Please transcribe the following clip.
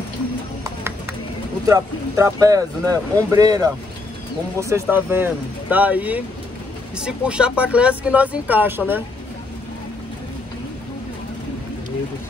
O trapézio, né? Ombreira, como você está vendo, tá aí. E se puxar pra Classic, nós encaixa, né?